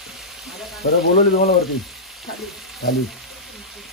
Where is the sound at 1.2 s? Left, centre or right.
Left.